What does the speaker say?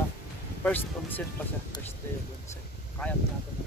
First onset pa siya, first day of onset. Kaya pa natin.